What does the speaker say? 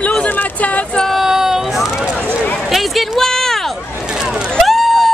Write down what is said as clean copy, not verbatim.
Losing my tassels. Things getting wild. Woo!